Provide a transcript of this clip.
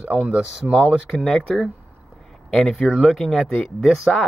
On the smallest connector, and if you're looking at this side,